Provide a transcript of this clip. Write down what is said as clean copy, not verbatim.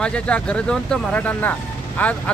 समाजाच्या गरजवंत मराठ्यांना आज.